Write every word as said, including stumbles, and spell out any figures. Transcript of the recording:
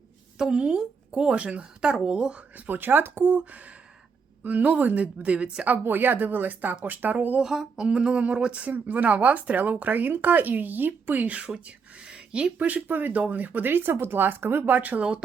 Тому кожен таролог спочатку новини дивиться. Або я дивилась також таролога у минулому році. Вона в Австрії, але українка, і її пишуть. Їй пишуть повідомлення. Подивіться, будь ласка, ми бачили.